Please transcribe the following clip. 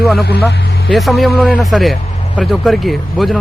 అనకుండా ఏ సమయంలోనైనా సరే ప్రతి ఒక్కరికి భోజనం.